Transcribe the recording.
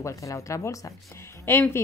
Igual que la otra bolsa. En fin.